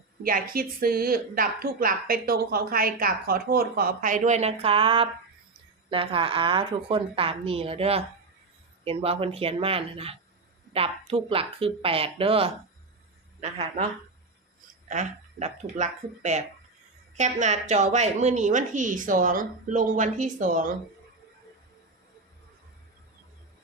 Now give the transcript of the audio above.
อย่าคิดซื้อดับทุกหลักไปตรงของใครกราบขอโทษขออภัยด้วยนะครับ นะคะทุกคนตามนี้แล้วเด้อ เห็นว่าคนเขียนมานะ ดับทุกหลักคือ8เด้อ นะคะเนาะ อ่ะดับทุกหลักคือ8แคปหน้าจอไว้มื้อนี้วันที่2ลงวันที่2